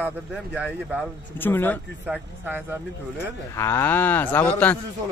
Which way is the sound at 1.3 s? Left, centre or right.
Centre.